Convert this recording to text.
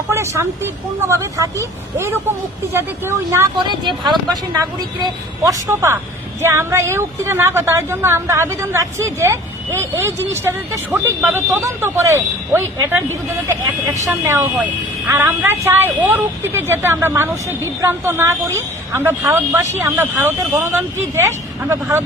সকলে শান্তিপূর্ণভাবে থাকি, এইরকম উক্তি যাতে কেউ না করে যে ভারতবাসীর নাগরিকরে কষ্ট পা, যে আমরা এই উক্তিটা না করি, তার জন্য আমরা আবেদন রাখছি যে এই জিনিসটা যাতে সঠিকভাবে তদন্ত করে ওই এটার বিরুদ্ধে যাতে অ্যাকশন নেওয়া হয়। আর আমরা চাই ওর উক্তিতে যাতে আমরা মানুষের বিভ্রান্ত না করি। আমরা ভারতবাসী, আমরা ভারতের গণতান্ত্রিক দেশ, আমরা ভারত।